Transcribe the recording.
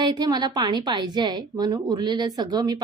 इथे मला पाणी पाहिजे आहे म्हणून उरलेलं सगळं मी.